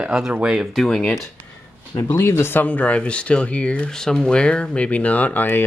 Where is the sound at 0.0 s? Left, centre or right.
Centre.